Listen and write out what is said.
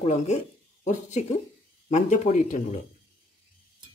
കുളങ്ക് കുറച്ചിക്ക് മഞ്ഞപ്പൊടി ഇട്ടിട്ടുള്ളൂ.